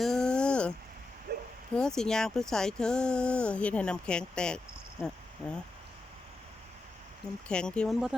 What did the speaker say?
อ เธอสิย่างไปไสเธอ เฮ็ดให้น้ำแข็งแตก นะ น้ำแข็งที่มันบ่ทั